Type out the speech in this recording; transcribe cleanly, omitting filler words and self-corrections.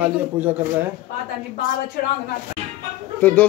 ये पूजा कर रहा है। पता नहीं बाबा छुड़ाना। तो।